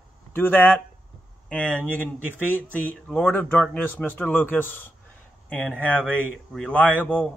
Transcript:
Do that, and you can defeat the Lord of Darkness, Mr. Lucas, and have a reliable